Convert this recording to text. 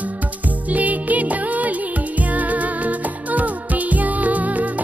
लेके डोलिया ओ पिया।